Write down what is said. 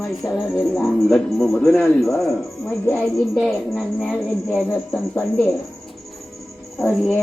ಮಾಡ್ಕೊಳ್ಳೋದಿಲ್ಲ. ಮದುವೆನೇ ಆಗಲಿಲ್ವಾ? ಮದುವೆ ಆಗಿದ್ದೆ, ನನ್ನ ಮೇಲೆ ಬೇರೆ ತಂದ್ಕೊಂಡು ಅವ್ರಿಗೆ.